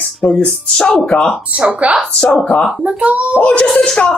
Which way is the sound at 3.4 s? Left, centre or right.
Left.